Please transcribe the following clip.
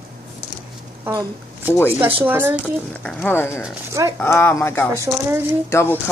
Boy, special energy. Hold on. Right. Oh my gosh. Special energy. Double.